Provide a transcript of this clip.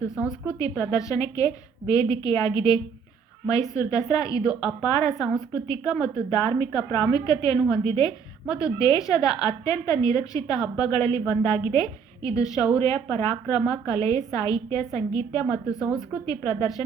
ಸಂಸ್ಕೃತಿ ಪ್ರದರ್ಶನಕ್ಕೆ ವೇದಿಕೆಯಾಗಿದೆ. ಮೈಸೂರು ದಸರಾ ಇದು ಅಪಾರ ಸಾಂಸ್ಕೃತಿಕ ಮತ್ತು ಧಾರ್ಮಿಕ ಪ್ರಾಮುಖ್ಯತೆಯನ್ನು ಹೊಂದಿದೆ ಮತ್ತು ದೇಶದ ಅತ್ಯಂತ ನಿರೀಕ್ಷಿತ ಹಬ್ಬಗಳಲ್ಲಿ ಒಂದಾಗಿದೆ. ಇದು ಶೌರ್ಯ, ಪರಾಕ್ರಮ, ಕಲೆ, ಸಾಹಿತ್ಯ, ಸಂಗೀತ ಮತ್ತು ಸಂಸ್ಕೃತಿ ಪ್ರದರ್ಶನ.